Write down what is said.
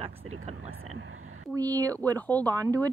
ducks that he couldn't listen. We would hold on to a